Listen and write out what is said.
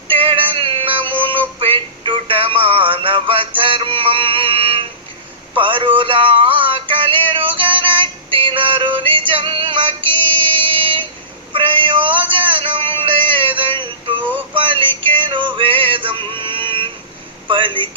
పుట్టెడన్నమును పెట్టుట మానవ ధర్మం. పరులాకలెరుగనట్టి నరుని జన్మకి ప్రయోజనం లేదంటూ పలికెను వేదం. పలికెను.